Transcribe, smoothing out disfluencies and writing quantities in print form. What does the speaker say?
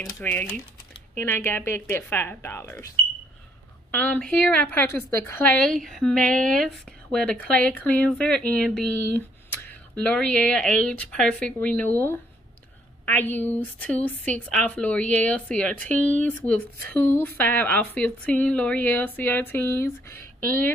Value, and I got back that $5. Here I purchased the clay mask, well, the clay cleanser and the L'Oreal Age Perfect Renewal. I used 2 6 off L'Oreal CRTs with 2 5 off 15 L'Oreal CRTs, and